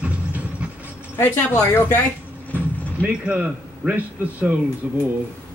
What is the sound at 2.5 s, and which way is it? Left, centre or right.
A man's voice, right.